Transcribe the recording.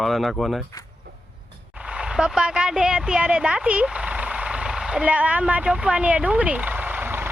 પાળા નાખવાના. પપ્પા કાઢે અત્યારે દાંતી, એટલે આમાં ચોપવાની એ ડુંગળી.